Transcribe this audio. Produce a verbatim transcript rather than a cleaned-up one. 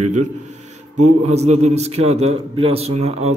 Bu hazırladığımız kağıda biraz sonra